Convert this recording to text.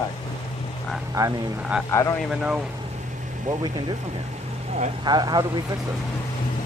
I mean, I don't even know what we can do from here. All right. How do we fix this?